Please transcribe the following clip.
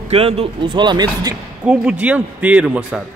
Colocando os rolamentos de cubo dianteiro, moçada.